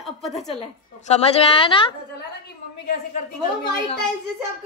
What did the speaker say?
अब पता चला है। समझ में आया ना? पता चला ना कि मम्मी कैसे करती। वो व्हाइट टाइल्स जैसे।